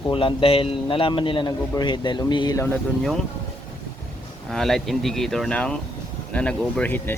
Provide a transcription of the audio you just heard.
Coolant dahil nalaman nila nag-overheat dahil umiilaw na dun yung light indicator na nag-overheat na.